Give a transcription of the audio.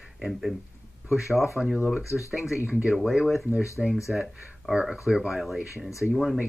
and push off on you a little bit, because there's things that you can get away with and there's things that are a clear violation. And so you want to make